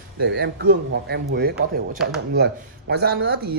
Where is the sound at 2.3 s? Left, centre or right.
Centre.